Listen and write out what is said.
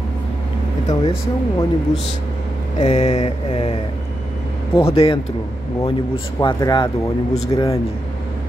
Então esse é um ônibus por dentro, um ônibus quadrado, um ônibus grande.